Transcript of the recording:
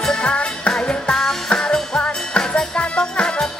สถานแต่ยังตามมารังควานให้จากการต้องหน้ากลับ